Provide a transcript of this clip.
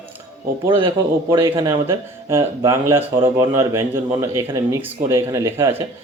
ওপরে দেখো, ওপরে এখানে আমাদের বাংলা স্বরবর্ণ আর ব্যঞ্জনবর্ণ এখানে মিক্স করে এখানে লেখা আছে।